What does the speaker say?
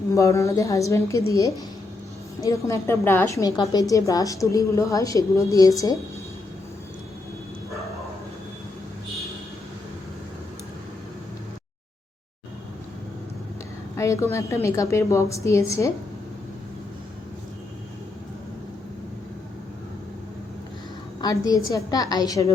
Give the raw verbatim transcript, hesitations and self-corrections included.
বড় ননদের হাজব্যান্ডকে দিয়ে এরকম একটা ব্রাশ, মেকআপের যে ব্রাশ তুলিগুলো হয় সেগুলো দিয়েছে। আর এরকম একটা মেকআপের বক্স দিয়েছে। আর দিয়েছে একটা আইশ্যাডো।